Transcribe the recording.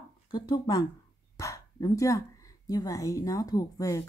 Kết thúc bằng p, đúng chưa? Như vậy nó thuộc về.